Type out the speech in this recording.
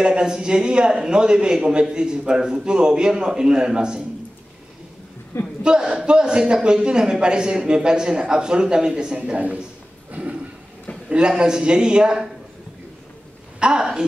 La Cancillería no debe convertirse para el futuro gobierno en un almacén. Todas estas cuestiones me parecen absolutamente centrales. La Cancillería ha